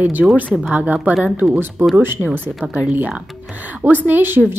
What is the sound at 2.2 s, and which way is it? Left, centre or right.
Speech, right.